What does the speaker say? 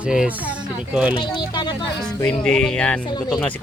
Si Nicole. Painita na to. Quindy, yan. Gutom na si